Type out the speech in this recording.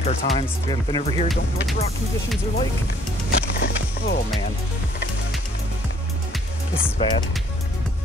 Our times. We haven't been over here, don't know what the rock conditions are like. Oh man, this is bad.